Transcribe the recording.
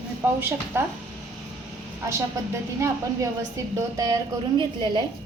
तुम्ही पाहू शकता, अशा पद्धतीने आपण व्यवस्थित डो तयार करून घेतलेला आहे.